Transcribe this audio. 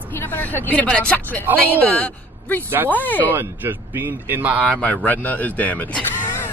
Peanut butter cookies. Peanut butter chocolate flavor. That sun just beamed in my eye. My retina is damaged.